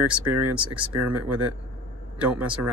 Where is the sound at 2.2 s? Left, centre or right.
Centre.